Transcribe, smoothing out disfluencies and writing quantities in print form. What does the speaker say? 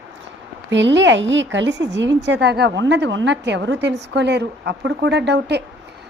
పెళ్ళి అయ్యి కలిసి జీవించేదాకా ఉన్నది ఉన్నట్లు ఎవరూ తెలుసుకోలేరు. అప్పుడు కూడా డౌటే.